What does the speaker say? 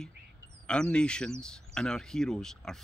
Our nations and our heroes are